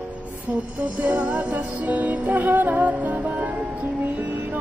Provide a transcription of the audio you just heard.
そっと手渡した花束、君の。